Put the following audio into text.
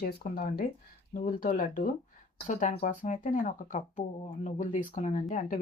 చేసుకుందామండి నువ్వులతో లడ్డు. సో దానికోసం అయితే నేను ఒక కప్పు నువ్వులు తీసుకున్నానండి. అంటే.